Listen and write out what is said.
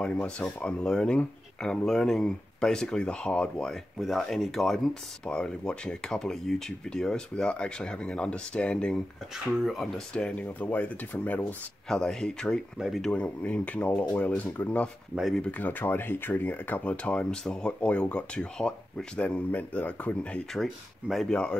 Finding myself, I'm learning, and I'm learning basically the hard way without any guidance, by only watching a couple of YouTube videos without actually having an understanding, a true understanding of the way the different metals, how they heat treat. Maybe doing it in canola oil isn't good enough. Maybe because I tried heat treating it a couple of times, the oil got too hot, which then meant that I couldn't heat treat. Maybe I